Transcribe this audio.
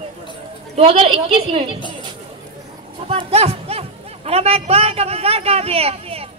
2021 में। जबरदस्त। अल्लामा इकबाल का मज़ार कहाँ पे है?